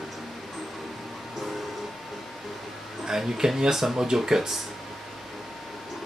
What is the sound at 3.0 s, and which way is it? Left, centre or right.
Speech, centre.